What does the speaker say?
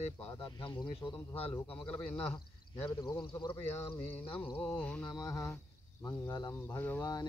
पादाभ्यां भूमिशोतं तथा लोकमकल्पयन्नः नैवेद्यभोगं समर्पयामि। नमो नमः। मङ्गलं भगवान्।